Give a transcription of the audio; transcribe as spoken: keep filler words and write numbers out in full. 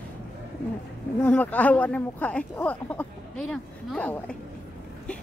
Makaawa na mukha eh. Oh, oh. Lay down. No. Kaawa eh.